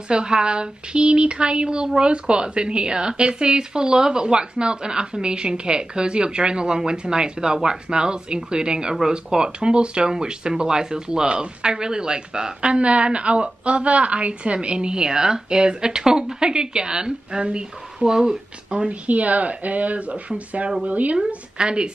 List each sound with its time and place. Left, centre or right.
0.1 s speech: right
19.0 s speech: right
21.5 s speech: right